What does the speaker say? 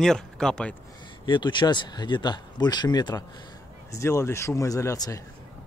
Капает. И эту часть где-то больше метра сделали шумоизоляцией.